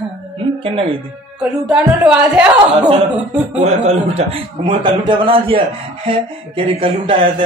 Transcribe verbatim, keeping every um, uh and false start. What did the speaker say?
हम्म किन्ने गई थी? कलूटा न लो आ जाओ। हाँ, चलो वो है कलूटा, मुझे कलूटा बना दिया है, कह रही कलूटा है।